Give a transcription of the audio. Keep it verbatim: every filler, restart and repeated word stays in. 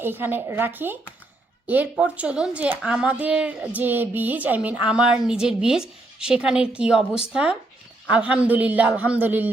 এখানে রাখি। এরপর চলুন যে আমাদের যে beach, I mean আমার নিজের বিচ, সেখানের কি অবস্থা। আলহামদুলিল্লাহ, আলহামদুলিল্লাহ।